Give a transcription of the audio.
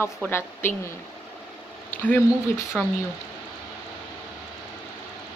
For that thing. Remove it from you.